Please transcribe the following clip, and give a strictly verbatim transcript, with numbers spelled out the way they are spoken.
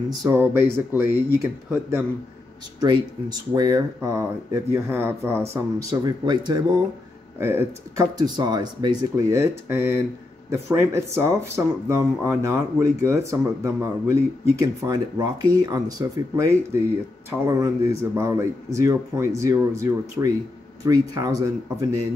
So basically you can put them straight and square. Uh, if you have uh, some surface plate table, it's cut to size, basically it. And the frame itself, some of them are not really good. Some of them are really, you can find it rocky on the surface plate. The tolerance is about like zero point zero zero three, three thousand of an inch.